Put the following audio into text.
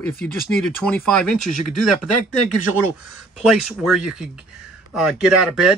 If you just needed 25 inches, you could do that, but that gives you a little place where you could get out of bed.